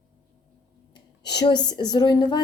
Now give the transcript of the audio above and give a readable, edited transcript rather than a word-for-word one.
Щось зруйнувати.